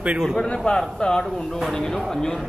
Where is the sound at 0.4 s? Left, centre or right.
Centre.